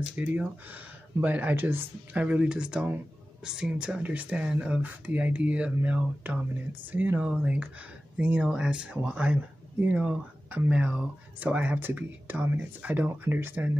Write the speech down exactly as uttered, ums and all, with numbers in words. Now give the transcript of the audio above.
Video, but I just, I really just don't seem to understand of the idea of male dominance. You know, like, you know, as well, I'm, you know, a male, so I have to be dominant. I don't understand.